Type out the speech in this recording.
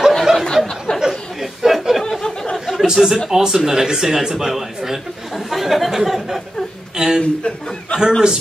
Which is awesome that I could say that to my wife, right? And her